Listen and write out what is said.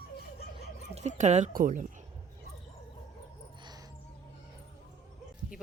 இது கலர் கோலம். இப்போ.